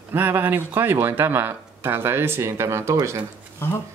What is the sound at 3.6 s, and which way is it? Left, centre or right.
Speech, left.